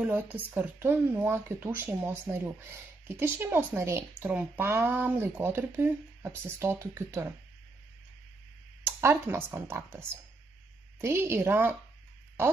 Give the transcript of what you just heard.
Izoliuotis kartu nuo kitų šeimos narių. Kiti šeimos nariai trumpam laikotarpiui apsistotų kitur. Artimas kontaktas. Tai yra.